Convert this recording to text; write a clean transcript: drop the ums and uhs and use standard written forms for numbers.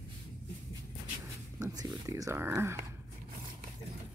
Let's see what these are.